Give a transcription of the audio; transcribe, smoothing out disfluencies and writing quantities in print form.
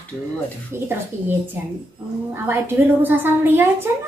Aduh, aduh. Iki terus piye, Jan? Awake dhewe luru sasar liya aja.